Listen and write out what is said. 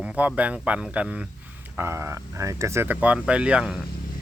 ผมพ่อแบ่งปันกัน ให้เกษตรกรไปเลี้ยง